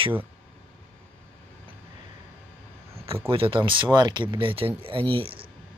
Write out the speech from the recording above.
Какой-то там сварки, блядь, они.